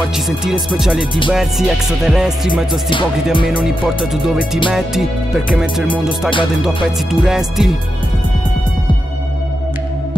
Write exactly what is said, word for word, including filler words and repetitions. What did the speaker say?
Farci sentire speciali e diversi, extraterrestri. In mezzo a sti ipocriti a me non importa tu dove ti metti, perché mentre il mondo sta cadendo a pezzi tu resti.